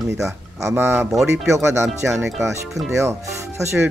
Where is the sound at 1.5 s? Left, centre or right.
Right.